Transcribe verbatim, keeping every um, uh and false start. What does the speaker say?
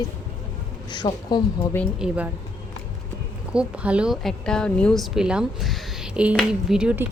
সক্ষম হবেন এবার। খুব ভালো একটা নিউজ পেলাম। এই ভিডিওটি।